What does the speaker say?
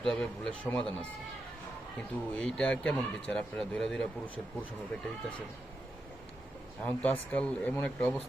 ভুলের সমাধান আছে, কিন্তু এইটা কেমন বিচার? আপনারা ধইরা ধইরা পুরুষের পুরুষ কেটে দিতেছেন। এখন তো আজকাল এমন একটা অবস্থা।